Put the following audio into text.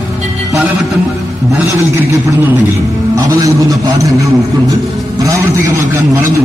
പലവട്ടം ബോധവൽക്കരിക്കപ്പെടുന്നുണ്ടെങ്കിലും അവ നൽകുന്ന പാഠങ്ങൾ ഉൾക്കൊണ്ട് പ്രാവർത്തികമാക്കാൻ മറന്നു.